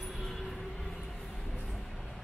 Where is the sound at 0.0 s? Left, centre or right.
Centre.